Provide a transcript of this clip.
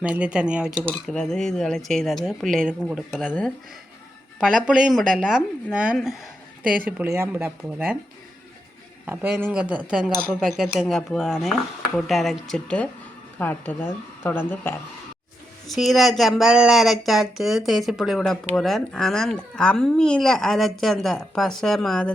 மல்லி தனியாக வச்சு கொடுக்குறது, இதுகளை செய்கிறது, பிள்ளைகளுக்கும் கொடுக்குறது. பழப்புளியும் விடலாம், நான் தேசி புளியாக விட போகிறேன். அப்போ நீங்கள் தேங்காய்ப்பூ பக்கெட் தேங்காய் பூ ஆனே போட்டு அரைச்சிட்டு காட்டுறேன். தொடர்ந்து பாருங்க. சீரா சம்பல் அரைச்சாச்சு, தேசி புளி விட போகிறேன். ஆனால் அம்மியில் அரைச்ச அந்த பசை மாதிரி.